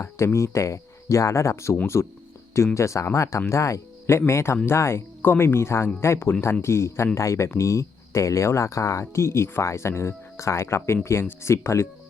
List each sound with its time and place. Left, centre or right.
0.0 s speech: left